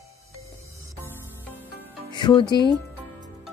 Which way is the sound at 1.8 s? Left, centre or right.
Centre.